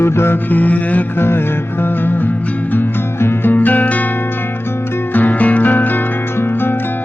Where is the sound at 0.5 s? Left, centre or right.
Left.